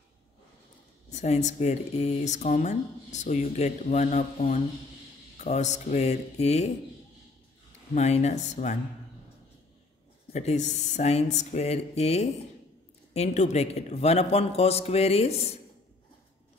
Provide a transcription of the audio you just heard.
Sin square A is common, so you get 1 upon cos square A minus 1. That is sin square A into bracket 1 upon cos square is.